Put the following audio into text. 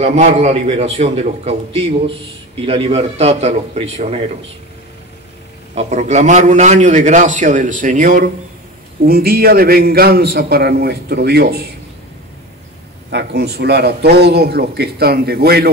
Proclamar la liberación de los cautivos y la libertad a los prisioneros, a proclamar un año de gracia del Señor, un día de venganza para nuestro Dios, a consolar a todos los que están de duelo.